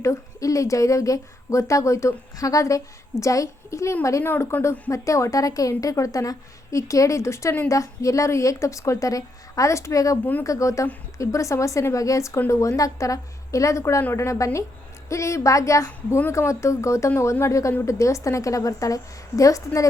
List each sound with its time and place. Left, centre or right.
0.0 s a woman's voice: left
4.2 s a woman's voice: left